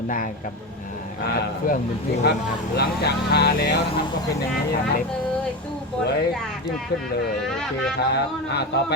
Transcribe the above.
นากับ แอดเฟื่องบุญชู นี่ครับ นะครับ หลังจากทาแล้วนะครับก็เป็นอย่างนี้นะครับ เลยตู้สวย บริจาค ยิ่งขึ้นเลยโอเคครับต่อไป